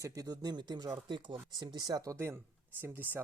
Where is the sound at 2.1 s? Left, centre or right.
Right.